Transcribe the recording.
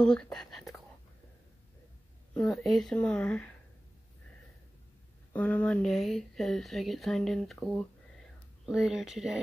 Look at that, that's cool. Little ASMR on a Monday, because I get signed in school later today.